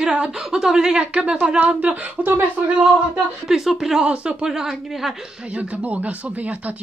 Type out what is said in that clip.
Grön och de leker med varandra och de är så glada. Det blir så bra så på Ragnhi här. Det är ju inte många som vet att